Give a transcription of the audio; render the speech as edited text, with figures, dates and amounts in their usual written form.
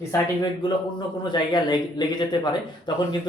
এই সার্টিফিকেটগুলো অন্য কোনো জায়গায় লেগে যেতে পারে, তখন কিন্তু।